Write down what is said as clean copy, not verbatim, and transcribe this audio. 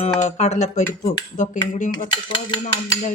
കടലപ്പരിപ്പും ഇതൊക്കെയും കൂടി വറുത്തപ്പോൾ അത് നല്ല.